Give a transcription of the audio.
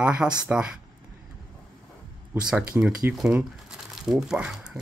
Arrastar o saquinho aqui com... Opa!